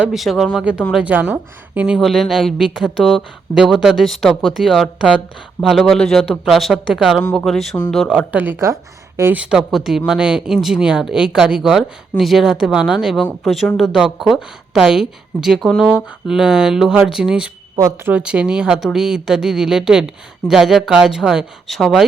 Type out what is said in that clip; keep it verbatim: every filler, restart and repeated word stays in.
বিশ্বকর্মাকে তোমরা জানো, ইনি হলেন এক বিখ্যাত দেবতাদের স্থপতি, অর্থাৎ ভালো ভালো যত প্রাসাদ থেকে আরম্ভ করে সুন্দর অট্টালিকা এই স্থপতি মানে ইঞ্জিনিয়ার, এই কারিগর নিজের হাতে বানান এবং প্রচণ্ড দক্ষ। তাই যে কোনো লোহার জিনিসপত্র, ছেনি, হাতুড়ি ইত্যাদি রিলেটেড যা যা কাজ হয় সবাই।